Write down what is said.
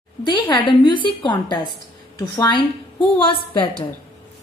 They had a music contest to find who was better.